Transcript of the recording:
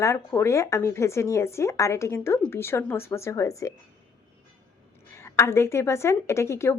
করে আমি ভেজে নিয়েছি, আর এটা কিন্তু ভীষণ মচমচে হয়েছে। আর দেখতেই পাচ্ছেন, এটা কি কেউ